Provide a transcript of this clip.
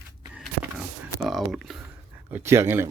เอาเชือกนี่แหละ